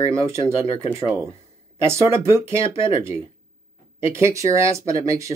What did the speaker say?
Emotions under control. That's sort of boot camp energy. It kicks your ass, but it makes you